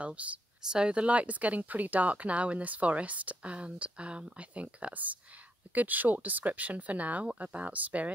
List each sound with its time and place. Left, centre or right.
0.0 s speech: right
0.7 s speech: centre